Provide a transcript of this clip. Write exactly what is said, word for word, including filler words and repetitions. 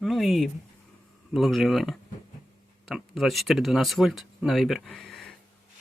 Ну і блок живлення. Там двадцять чотири дванадцять вольт на вибір.